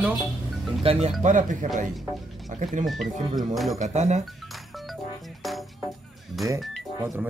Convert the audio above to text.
En cañas para pejerrey. Acá tenemos por ejemplo el modelo Katana de 4,5